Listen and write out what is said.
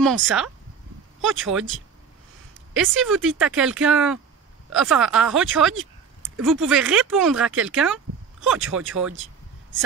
Comment ça? Hogy, hogy. Et si vous dites à quelqu'un, enfin à hogy, hogy, vous pouvez répondre à quelqu'un hogy, hogy, hogy.